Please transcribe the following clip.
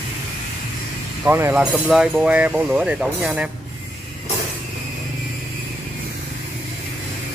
Con này là cơm lê, bô e, bô lửa đầy đủ nha anh em.